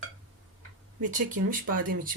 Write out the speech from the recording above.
Ve çekilmiş badem içi.